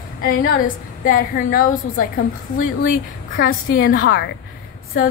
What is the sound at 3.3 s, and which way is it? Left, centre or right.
Speech, left.